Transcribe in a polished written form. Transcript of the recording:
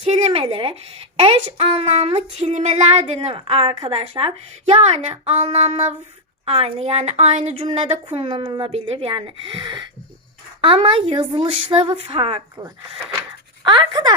Kelimelere eş anlamlı kelimeler denir arkadaşlar. Yani anlamları aynı, yani aynı cümlede kullanılabilir yani. Ama yazılışları farklı. Arkadaşlar.